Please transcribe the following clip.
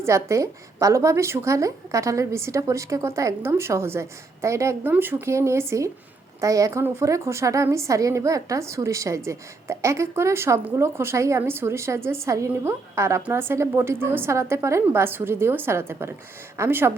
যাতে ভালোভাবে শুকালে কাঁঠালের বিচিটা পরিষ্কার করতে একদম সহজ হয়। তাই এটা একদম শুকিয়ে নিয়েছি। তাই এখন উপরে খোসাটা আমি ছাড়িয়ে নিব একটা ছুরির সাহায্যে। তা এক এক করে সবগুলো খোসাই আমি ছুরির সাহায্যে ছাড়িয়ে নিব। আর আপনারা চাইলে বটি দিয়েও ছাড়াতে পারেন বা ছুরি দিয়েও ছাড়াতে পারেন। আমি সব।